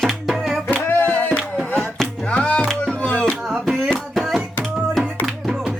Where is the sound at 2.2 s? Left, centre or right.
Left.